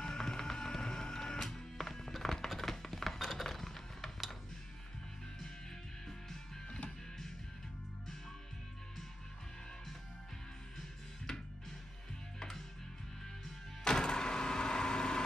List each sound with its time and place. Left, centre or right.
0.0 s printer: centre
1.4 s music: centre
12.4 s music: centre
13.8 s vehicle: centre